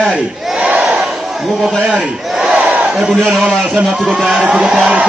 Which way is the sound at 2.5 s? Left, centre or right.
Right.